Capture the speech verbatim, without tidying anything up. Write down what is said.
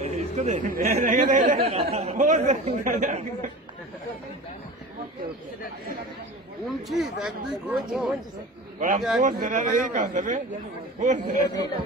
इसको दे। গুনছিস এক দুই করে। বড় পোস্ট দেনা রে, কাম দেবে পোস্ট।